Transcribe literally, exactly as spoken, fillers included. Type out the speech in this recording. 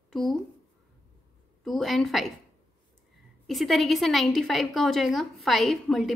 Two two and five. इसी तरीके से नाइन्टी फाइव का हो जाएगा फाइव मल्टी।